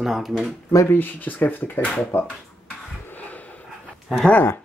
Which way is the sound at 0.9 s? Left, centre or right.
Left.